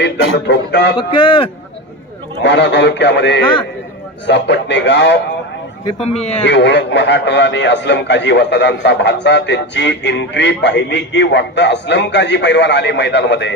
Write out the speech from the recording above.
दंड थोपटत. माढा तालुक्यामध्ये सापटणे गाव ही ओळख महाराष्ट्राने असलम काजी वस्तादांचा भाचा, त्यांची एंट्री पाहिली की वाटतं असलम काजी पैलवान आले मैदानामध्ये.